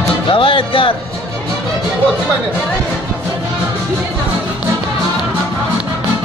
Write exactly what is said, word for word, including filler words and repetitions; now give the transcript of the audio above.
Давай, Эдгар. Вот, снимай меня.